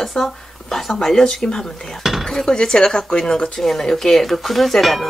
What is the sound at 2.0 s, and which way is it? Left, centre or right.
Dishes, centre.